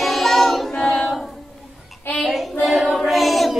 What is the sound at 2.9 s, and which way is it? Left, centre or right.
Child singing, centre.